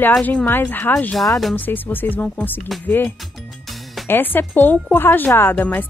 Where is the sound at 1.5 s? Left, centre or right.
Left.